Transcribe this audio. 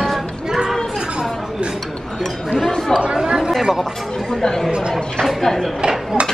네, 먹어봐.